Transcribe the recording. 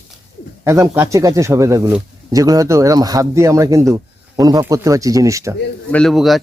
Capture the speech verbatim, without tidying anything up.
একদম কাছে কাছে সবেদাগুলো, যেগুলো হয়তো এরকম হাত দিয়ে আমরা কিন্তু অনুভব করতে পারছি জিনিসটা। লেবু গাছ।